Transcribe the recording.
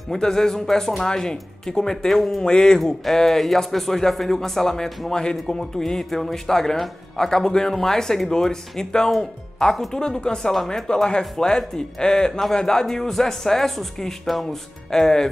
Muitas vezes um personagem que cometeu um erro e as pessoas defendem o cancelamento numa rede como o Twitter ou no Instagram, acaba ganhando mais seguidores. Então, a cultura do cancelamento, ela reflete, na verdade, os excessos que estamos